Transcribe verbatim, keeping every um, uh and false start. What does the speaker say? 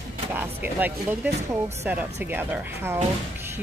Basket. Like, look this whole setup together. How cute.